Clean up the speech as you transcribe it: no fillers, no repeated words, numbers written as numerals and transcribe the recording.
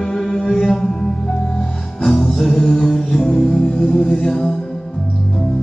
Hallelujah.